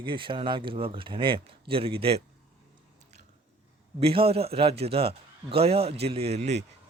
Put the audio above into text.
ಶರಣಾಗಿರುವ ಘಟನೆ ಜರುಗಿದೆ. ಬಿಹಾರ ರಾಜ್ಯದ ಗಯಾ ಜಿಲ್ಲೆಯಲ್ಲಿ.